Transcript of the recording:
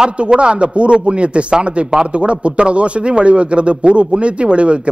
பார்த்து கூட அந்த பூர்வ புண்ணியத்தை ஸ்தானத்தை பார்த்து கூட புத்திர தோஷத்தையும் வழிவகுக்கிறது, பூர்வ புண்ணியத்தையும் வழிவகுக்கிறது.